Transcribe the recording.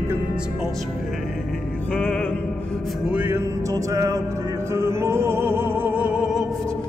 Als regen, vloeien tot elk die gelooft.